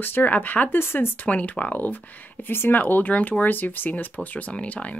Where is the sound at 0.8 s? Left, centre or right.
Left.